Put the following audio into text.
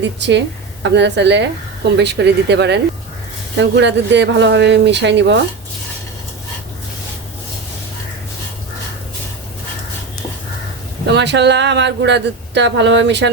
দিচ্ছি, আপনারা চাইলে কম বেশি করে দিতে পারেন। আমি গুঁড়া দুধ দিয়ে ভালোভাবে মিশাই নিব। তো মাশাআল্লাহ আমার গুঁড়া দুধটা ভালোভাবে মিশানো।